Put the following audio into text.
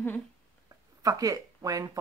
Fuck it when